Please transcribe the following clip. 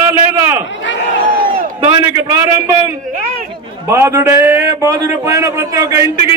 లేదా? దానికి ప్రారంభం బాధుడే బాధుడి పైన ప్రతి ఒక్క ఇంటికి.